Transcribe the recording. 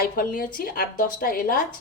জায়ফল নিয়েছি, 8-10টা এলাচ।